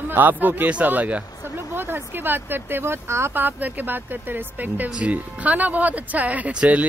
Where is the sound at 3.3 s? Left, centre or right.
Right.